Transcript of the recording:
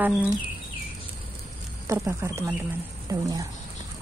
Terbakar teman-teman daunnya.